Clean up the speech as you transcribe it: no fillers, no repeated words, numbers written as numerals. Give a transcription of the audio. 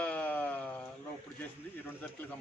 లో ఇప్పుడు చేసింది ఈ రెండు సర్కిల్.